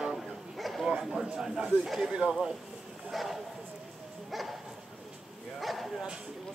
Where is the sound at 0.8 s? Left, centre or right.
Centre.